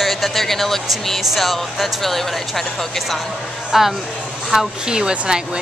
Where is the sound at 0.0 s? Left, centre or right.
Centre.